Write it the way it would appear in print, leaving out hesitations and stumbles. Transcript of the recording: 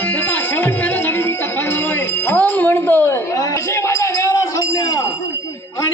त्याचा शेवट करण्यासाठी मी तत्पर झालोय. थांब म्हणतोय. अशी माझ्या देवाला संज्ञा. आणि.